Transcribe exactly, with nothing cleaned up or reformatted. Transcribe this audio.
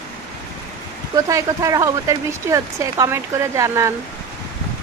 কোথায় কোথায় রহমতের বৃষ্টি হচ্ছে কমেন্ট করে জানান।